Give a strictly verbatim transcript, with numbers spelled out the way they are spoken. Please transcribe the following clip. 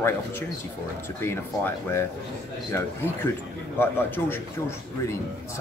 Great opportunity for him to be in a fight where, you know, he could, like, like George, George really.